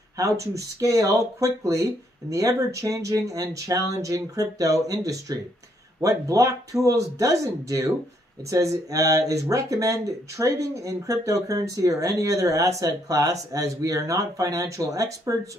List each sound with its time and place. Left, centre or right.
0.2 s speech: right